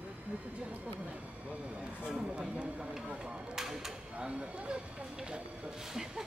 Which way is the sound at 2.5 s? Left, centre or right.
Right.